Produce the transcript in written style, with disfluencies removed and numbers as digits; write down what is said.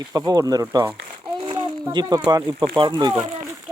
ഇപ്പപ്പ കൊണ്ടുവരും കേട്ടോ. ഇജ്ജ് ഇപ്പപ്പാടും പോയിക്കോ.